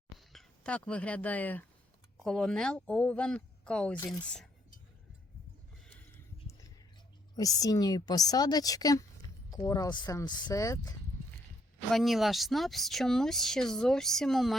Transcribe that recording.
Так виглядає Колонел Оуен Каузінс. Осінньої посадочки. Coral Sunset. Ваніла Шнапс чомусь ще зовсім у мене.